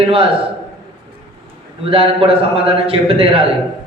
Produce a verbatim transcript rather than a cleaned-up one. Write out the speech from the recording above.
శ్రీనివాస్, నువ్వు దానికి కూడా సమాధానం చెప్పి తీరాలి.